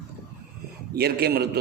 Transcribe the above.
இயற்கை மருத்துவ.